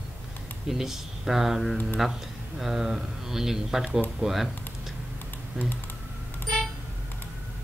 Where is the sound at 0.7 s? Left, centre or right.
Centre.